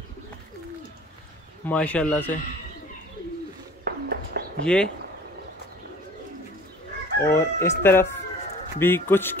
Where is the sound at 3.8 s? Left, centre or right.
Right.